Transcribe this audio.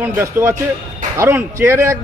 ব্যস্ত আছে, কারণ চেয়ারে এক।